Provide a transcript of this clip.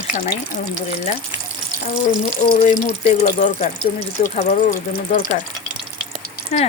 নাই আলহামদুলিল্লাহ। আর ওর এই মুহূর্তে এগুলো দরকার, চর্বিজাতীয় খাবারও ওর জন্য দরকার। হ্যাঁ।